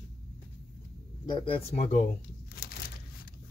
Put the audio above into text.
That's my goal.